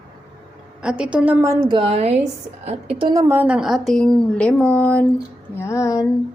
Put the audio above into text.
At ito naman guys, at ito naman ang ating lemon. Yan.